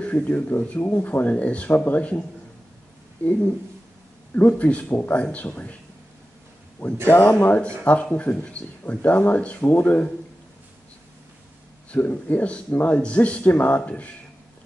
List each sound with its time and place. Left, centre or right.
0.0 s speech: left
4.4 s speech: left
7.1 s speech: left
11.9 s speech: left